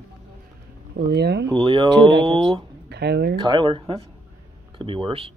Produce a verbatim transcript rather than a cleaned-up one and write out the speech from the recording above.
Julio. Julio. Two Kyler. Kyler. That could be worse.